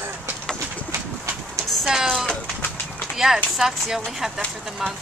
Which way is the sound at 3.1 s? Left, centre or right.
Centre.